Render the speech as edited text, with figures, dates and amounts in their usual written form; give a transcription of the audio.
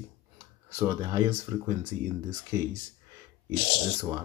So the highest frequency in this case is this one.